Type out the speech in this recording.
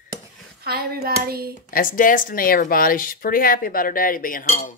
Hi, everybody. That's Destiny, everybody. She's pretty happy about her daddy being home.